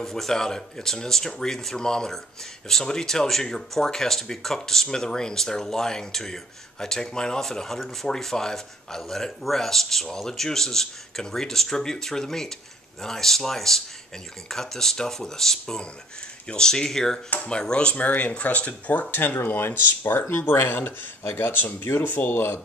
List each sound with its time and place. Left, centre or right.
0.0 s speech: centre
17.9 s speech: left